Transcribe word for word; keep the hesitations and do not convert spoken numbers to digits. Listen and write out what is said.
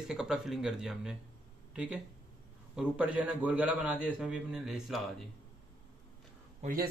इसके कपड़ा फिलिंग कर दिया हमने, ठीक है। और ऊपर जो है ना गोल गला बना दिया, इसमें भी हमने लेस लगा दी। और ये।